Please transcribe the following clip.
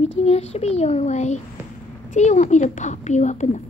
Everything has to be your way. Do you want me to pop you up in the